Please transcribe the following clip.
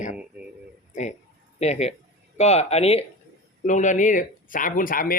นี่คือ ก็อันนี้ โรงเรือนนี้3 คูณ 3 เมตร